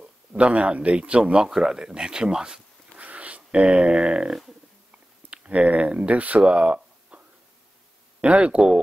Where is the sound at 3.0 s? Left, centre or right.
Right.